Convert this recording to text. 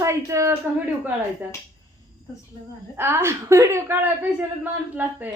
खायचं का व्हिडिओ काढायचा? तसलं झालं. व्हिडिओ काढायला पेशलच माणूस लागतंय.